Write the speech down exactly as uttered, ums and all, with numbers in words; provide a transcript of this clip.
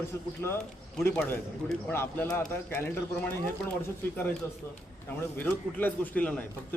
वर्ष कुठलं? गुढीपाडव्याचं. पण आपल्याला आता कॅलेंडरप्रमाणे हे पण वर्ष स्वीकारायचं असतं, त्यामुळे विरोध कुठल्याच गोष्टीला नाही, फक्त.